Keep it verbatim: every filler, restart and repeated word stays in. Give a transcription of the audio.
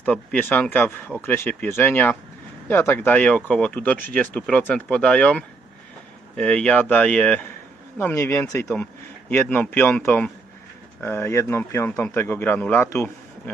To mieszanka w okresie pierzenia. Ja tak daję około tu do trzydziestu procent podają. Ja daję no mniej więcej tą jedną piątą, jedną piątą tego granulatu.